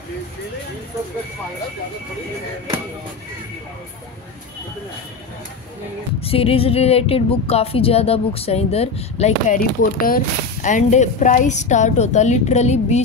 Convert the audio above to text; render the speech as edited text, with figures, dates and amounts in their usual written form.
Series related book काफ़ी ज़्यादा books हैं इधर, like Harry Potter, and price start होता लिटरली 20।